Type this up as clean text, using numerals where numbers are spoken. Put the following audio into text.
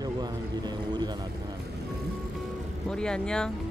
하려고 하는 길에 오리가 나타났네요. 오리 안녕.